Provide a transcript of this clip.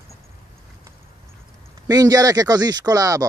Mind gyerekek az iskolába!